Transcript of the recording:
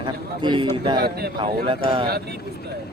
ครับที่ได้เผาแล้วก็